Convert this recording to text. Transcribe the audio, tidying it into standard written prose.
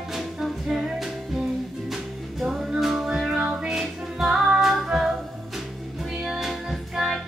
Keeps on turning. Don't know where I'll be tomorrow. Wheel in the sky.